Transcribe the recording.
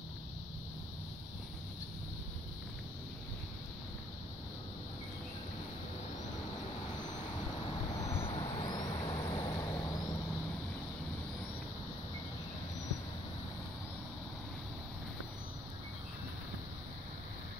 (no speech)